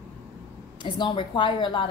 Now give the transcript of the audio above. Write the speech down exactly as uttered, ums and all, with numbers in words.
It's gonna require a lot